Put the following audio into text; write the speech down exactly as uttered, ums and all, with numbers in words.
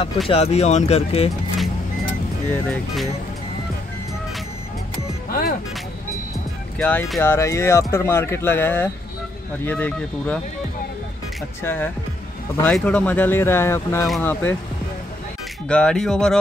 आपको चाबी ऑन करके, ये देखिए क्या ही प्यारा, ये आफ्टर मार्केट लगा है। और ये देखिए पूरा अच्छा है। और भाई थोड़ा मज़ा ले रहा है अपना वहाँ पे। गाड़ी ओवरऑल।